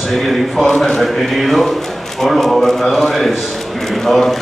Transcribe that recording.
Serie de informes requeridos por los gobernadores del norte.